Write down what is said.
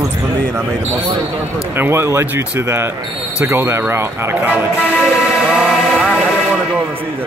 For me, and I made the most of it. And what led you to go that route out of college? I didn't want to go overseas at